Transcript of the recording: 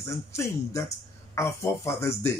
And things that our forefathers did.